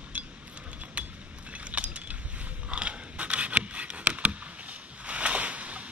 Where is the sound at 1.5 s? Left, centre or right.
Right.